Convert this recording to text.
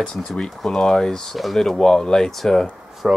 To equalise a little while later.